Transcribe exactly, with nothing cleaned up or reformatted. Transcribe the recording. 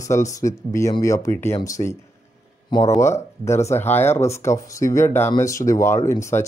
Results with B M V or P T M C. Moreover, there is a higher risk of severe damage to the valve in such